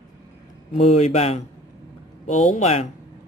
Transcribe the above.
10 bàn, 4 bàn.